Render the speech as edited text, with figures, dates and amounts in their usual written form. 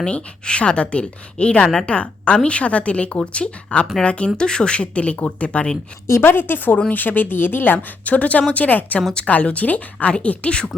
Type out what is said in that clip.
সাদা তেল। এই রান্নাটা আমি সাদা তেলে করছি, আপনারা কিন্তু সর্ষের তেলে করতে পারেন। এবার এতে ফোড়ন হিসেবে দিয়ে দিলাম ছোটো চামচের 1 চামচ কালো জিরে আর একটি শুকনো।